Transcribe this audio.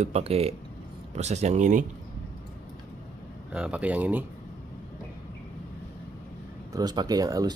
Pakai proses yang ini. Nah, pakai yang ini. Terus pakai yang halus.